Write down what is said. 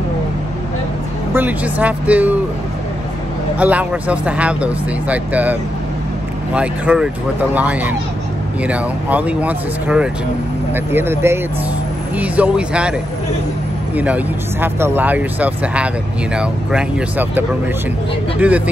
Really just have to allow ourselves to have those things, like courage with the lion. You know, all he wants is courage, and at the end of the day, he's always had it. You know, you just have to allow yourself to have it, you know, grant yourself the permission to do the things.